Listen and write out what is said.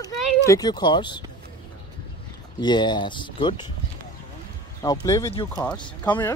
Take your cars. Yes, good. Now play with your cars. Come here.